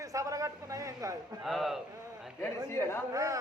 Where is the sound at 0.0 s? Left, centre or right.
Right.